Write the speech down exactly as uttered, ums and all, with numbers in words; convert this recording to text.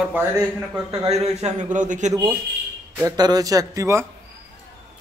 বাইরে এখানে কয়েকটা গাড়ি রয়েছে, আমি এগুলোও দেখিয়ে দেবো। একটা রয়েছে অ্যাক্টিভা।